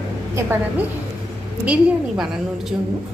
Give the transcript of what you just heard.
এবার আমি বিরিয়ানি বানানোর জন্য।